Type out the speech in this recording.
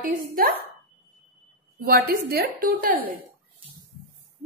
What is their total length?